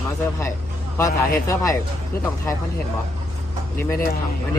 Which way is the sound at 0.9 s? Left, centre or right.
Centre.